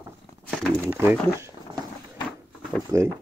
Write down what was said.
Duas botecas. Ok.